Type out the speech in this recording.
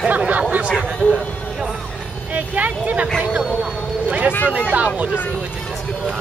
这个好危险的，这个。哎，今这边不会动哦。有些森林大火就是因为这个。